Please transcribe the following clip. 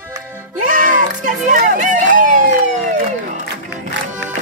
Yeah, let's go.